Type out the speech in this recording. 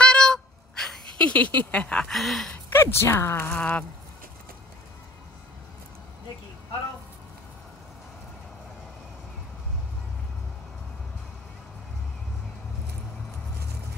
Huddle. Yeah. Good job. Nikki, huddle.